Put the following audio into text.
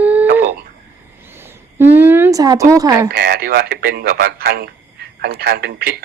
ครับผม อืมสาธุค่ะ แผลที่ว่าที่เป็นแบบว่าคันคันคันเป็นพิษ